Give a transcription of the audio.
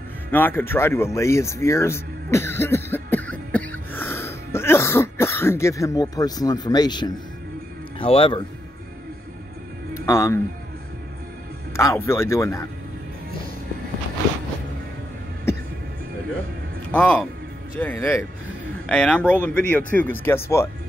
Now, I could try to allay his fears and give him more personal information. However, I don't feel like doing that. Oh, Jane, hey. And I'm rolling video too, because guess what?